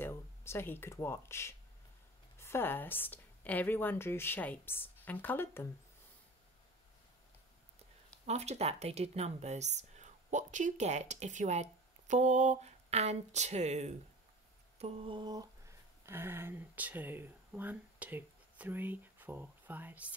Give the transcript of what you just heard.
So he could watch. First, everyone drew shapes and coloured them. After that, they did numbers. What do you get if you add 4 and 2? 4 and 2. 1, 2, 3, 4, 5, 6.